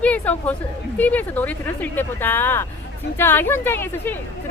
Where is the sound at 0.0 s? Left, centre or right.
Centre.